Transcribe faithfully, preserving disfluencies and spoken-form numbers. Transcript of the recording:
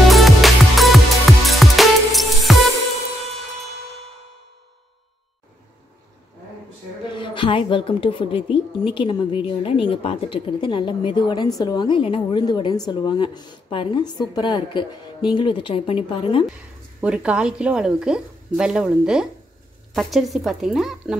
Hi, welcome to food with me. இன்றைக்கி நம்ம வீடியோவில் நீங்கள் பார்த்துட்ருக்கிறது நல்ல மெது வடைன்னு சொல்லுவாங்க, இல்லைன்னா உளுந்து வடைன்னு சொல்லுவாங்க. பாருங்கள், சூப்பராக இருக்குது. நீங்களும் இதை ட்ரை பண்ணி பாருங்கள். ஒரு கால் கிலோ அளவுக்கு வெள்ளை உளுந்து, பச்சரிசி பார்த்திங்கன்னா நம்ம